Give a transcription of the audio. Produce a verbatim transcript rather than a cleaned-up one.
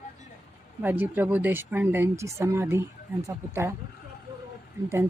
बाजीप्रभू देशपांड्यांची समाधी, त्यांचा पुतळा आणि त्यांचा.